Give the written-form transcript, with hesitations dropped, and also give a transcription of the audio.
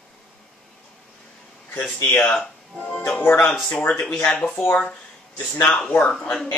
Because the Ordon sword that we had before does not work on